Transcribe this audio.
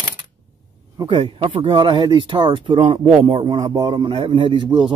Okay, I forgot I had these tires put on at Walmart when I bought them, and I haven't had these wheels